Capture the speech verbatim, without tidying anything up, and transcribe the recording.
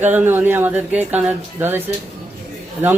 কারণে উনি আমাদেরকে কানে ধরেছে।